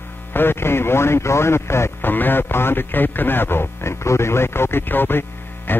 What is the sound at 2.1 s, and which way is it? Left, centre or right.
Speech, left.